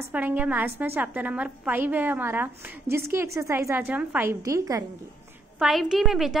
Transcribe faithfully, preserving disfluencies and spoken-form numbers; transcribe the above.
पढ़ेंगे। मैथ्स में chapter number five है हमारा, जिसकी एक्सरसाइज आज हम फाइव डी करेंगे। फाइव डी में बेटा।